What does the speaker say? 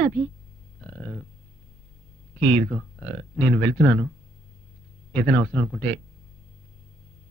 అభి. ఇదిగో, నేను వెళ్తున్నాను. ఏదైనా అవసరం అనుకుంటే.